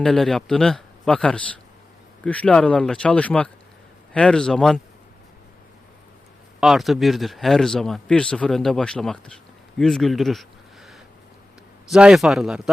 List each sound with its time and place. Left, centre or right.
0.0 s speech: centre
6.6 s speech: centre
11.9 s speech: centre